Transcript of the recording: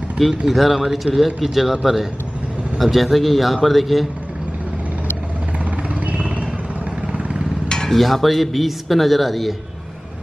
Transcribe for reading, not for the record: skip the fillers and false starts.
कि इधर हमारी चिड़िया किस जगह पर है। अब जैसा कि यहाँ पर देखिए, यहाँ पर ये 20 पे नज़र आ रही है।